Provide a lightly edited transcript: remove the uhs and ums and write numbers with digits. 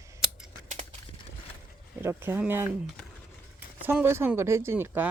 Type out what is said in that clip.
이렇게 하면 성글성글해지니까.